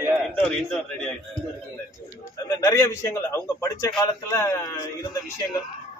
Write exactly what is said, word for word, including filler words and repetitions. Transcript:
Indoor indoor ready ஆயிடுச்சு. அது மாதிரி நிறைய விஷயங்கள் அவங்க படிச்ச காலத்துல இருந்த விஷயங்கள்.